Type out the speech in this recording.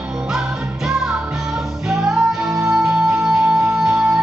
What the devil said.